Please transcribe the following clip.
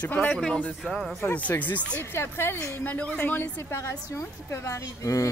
Je sais pas, faut demander ça, hein, ça existe. Et puis après, malheureusement, les séparations qui peuvent arriver.